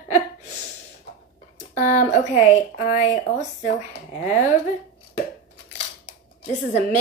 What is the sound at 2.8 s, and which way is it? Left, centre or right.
Speech, left.